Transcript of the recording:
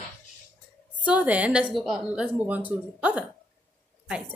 So then let's move on to the other item.